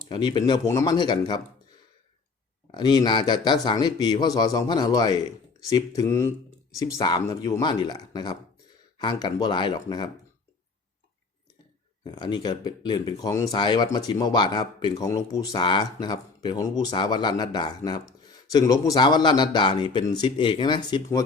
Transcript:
อันนี้เป็นเนื้อผงน้ำมันให้กันครับ อันนี้น่าจะจัดสร้างในปีพศ2510ถึง13นะครับอยู่ประมาณนี้แหละนะครับ ห่างกันบ่หลายดอกนะครับ อันนี้ก็เป็นเหรียญเป็นของสายวัดมัชฌิมวาสนะครับ เป็นของหลวงปู่สานะครับ เป็นของหลวงปู่สาวัดลาดนัดดานะครับ ซึ่งหลวงปู่สาวัดลาดนัดดานี่เป็นศิษย์เอกนะศิษย์หัว